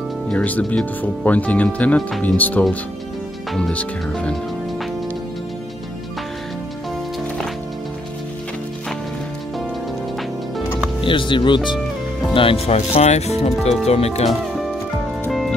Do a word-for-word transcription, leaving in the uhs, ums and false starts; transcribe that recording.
Here is the beautiful pointing antenna to be installed on this caravan. Here's the Route nine five five from Teltonika.